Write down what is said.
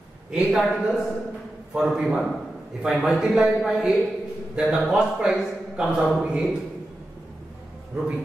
8 articles for rupee 1. If I multiply it by 8, then the cost price comes out to be 8 rupee.